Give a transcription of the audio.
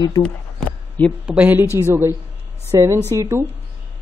2, ये पहली चीज़ हो गई। 7C2।